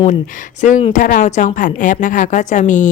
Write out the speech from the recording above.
ล ซึ่งถ้าเราจองผ่านแอปนะคะ ก็จะมี